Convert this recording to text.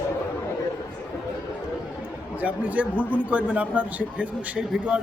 যে আপনি যে ভুলগুলি করবেন আপনার সেই ফেসবুক সেই ভিডিও।